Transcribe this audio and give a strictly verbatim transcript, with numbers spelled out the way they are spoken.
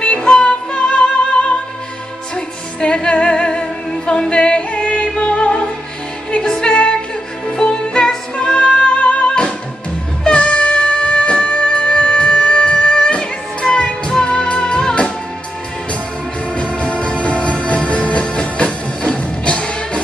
Microfoon. Zo ik sterren van de hemel en ik was werkelijk wonderschoon. Waar is mijn droom?